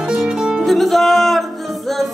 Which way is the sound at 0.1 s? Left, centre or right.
Centre.